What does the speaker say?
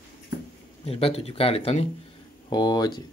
És be tudjuk állítani, hogy